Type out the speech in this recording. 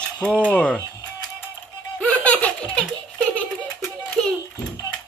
4.